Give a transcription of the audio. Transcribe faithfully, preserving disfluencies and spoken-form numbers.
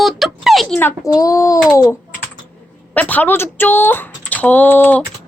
뚝배기 났고. 왜 바로 죽죠? 저.